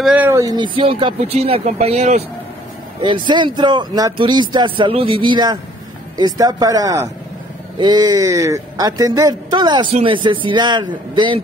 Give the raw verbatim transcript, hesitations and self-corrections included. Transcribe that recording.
Febrero y Misión Capuchina, compañeros. El Centro Naturista Salud y Vida está para eh, atender toda su necesidad dentro.